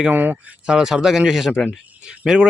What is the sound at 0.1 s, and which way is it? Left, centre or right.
Speech, right.